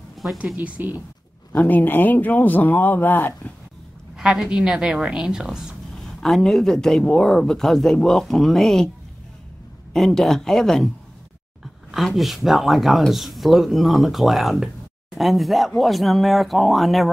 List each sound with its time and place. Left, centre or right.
0.6 s speech: right
1.5 s speech: left
4.2 s a woman's voice: centre
6.2 s speech: centre
9.9 s speech: centre
11.9 s speech: centre